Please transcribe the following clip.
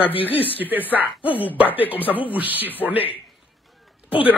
Coronavirus qui fait ça. Vous vous battez comme ça, vous vous chiffonnez. Pour de